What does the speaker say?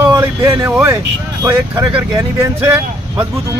વાળી બેન હોય તો એ ખરેખર ગેનીબેન છે. મજબૂત.